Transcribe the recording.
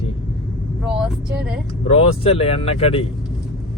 Broasted. Broast അല്ലേ, എണ്ണക്കടി.